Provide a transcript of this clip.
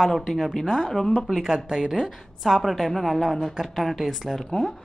பால் விட்டிங்க அப்படின்னா ரொம்ப புளிக்காத தயிர் சாப்பிட்ற டைமில் நல்லா வந்து கரெக்டான டேஸ்ட்டில் இருக்கும்.